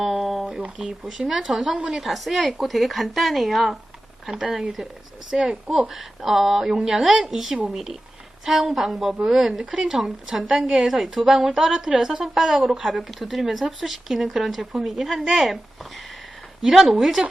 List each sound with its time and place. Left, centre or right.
0.0 s a sound: centre
0.8 s speech: centre
1.7 s a woman's voice: right
2.0 s speech: centre
4.8 s a woman's voice: centre
5.9 s speech: centre